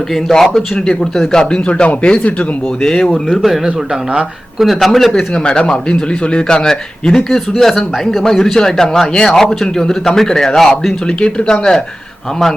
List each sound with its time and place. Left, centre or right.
0.3 s speech: centre
1.6 s speech: left
2.8 s speech: centre
4.6 s a man's voice: centre
5.1 s speech: left
11.2 s speech: left